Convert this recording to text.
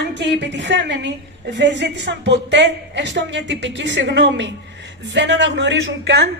Αν και οι επιτιθέμενοι δεν ζήτησαν ποτέ έστω μια τυπική συγγνώμη. Δεν αναγνωρίζουν καν.